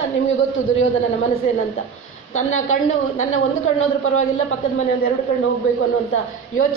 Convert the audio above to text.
ನಿಮಗೆ ಗೊತ್ತು ದುರ್ಯೋಧನನ ಮನಸ್ಸೇನಂತ. ತನ್ನ ಕಣ್ಣು, ನನ್ನ ಒಂದು ಕಣ್ಣು ಹೋದ್ರೂ ಪರವಾಗಿಲ್ಲ, ಪಕ್ಕದ ಮನೆ ಒಂದು ಎರಡು ಕಣ್ಣು ಹೋಗಬೇಕು ಅನ್ನುವಂಥ ಯೋಚನೆ.